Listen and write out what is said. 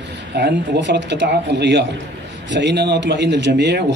عن وفرة قطع الغيار، فإننا نطمئن الجميع.